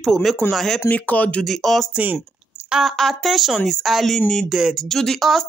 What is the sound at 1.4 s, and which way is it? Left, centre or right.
Speech, centre.